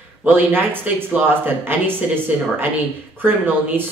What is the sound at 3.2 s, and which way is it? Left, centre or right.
Speech, right.